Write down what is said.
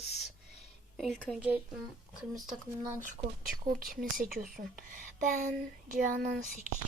İlk önce kırmızı takımdan Chico. Chico, kimi seçiyorsun? Ben Canan'ı seçeceğim.